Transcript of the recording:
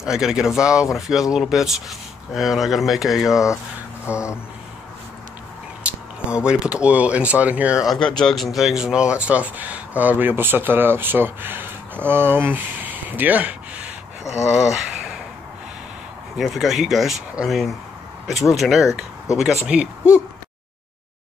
I got to get a valve and a few other little bits, and I got to make a way to put the oil inside in here. I've got jugs and things and all that stuff. I'll be able to set that up. So, yeah. Yeah, if we got heat, guys. I mean, it's real generic, but we got some heat. Woo!